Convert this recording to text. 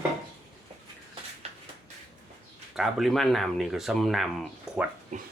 กาปริมาณน้ำนี่ก็ส่ำน้ำขวด